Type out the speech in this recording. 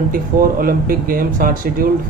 24 Olympic Games are scheduled.